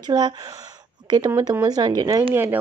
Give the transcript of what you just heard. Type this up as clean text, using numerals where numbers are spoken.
Oke teman-teman, selanjutnya ini ada